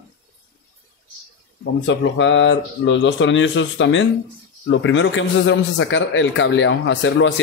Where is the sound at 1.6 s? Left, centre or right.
Left.